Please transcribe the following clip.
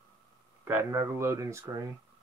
Got another loading screen.